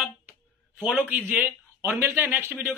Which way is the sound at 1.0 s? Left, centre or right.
Right.